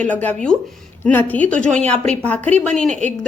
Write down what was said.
લગાવ્યું નથી. તો જો અહીંયા આપણી ભાખરી બનીને એકદમ